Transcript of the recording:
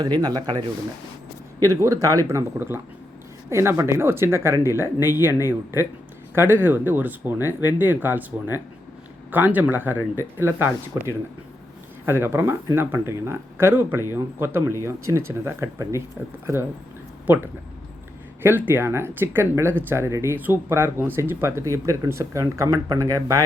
அதுலேயும் நல்லா கலரி விடுங்க. இதுக்கு ஒரு தாளிப்பு நம்ம கொடுக்கலாம். என்ன பண்ணுறீங்கன்னா, ஒரு சின்ன கரண்டியில் நெய் எண்ணெய் விட்டு கடுகு வந்து ஒரு ஸ்பூனு, வெந்தயம் 1/4 ஸ்பூனு, காஞ்ச மிளகாய் 2 எல்லாம் தாளித்து கொட்டிடுங்க. அதுக்கப்புறமா என்ன பண்ணுறீங்கன்னா, கருவேப்பிலையும் கொத்தமல்லியும் சின்ன சின்னதாக கட் பண்ணி அதை போட்டுருங்க. ஹெல்த்தியான சிக்கன் மிளகுச்சாறு ரெடி. சூப்பராக இருக்கும். செஞ்சு பார்த்துட்டு எப்படி இருக்குன்னு கமெண்ட் பண்ணுங்கள். பாய்.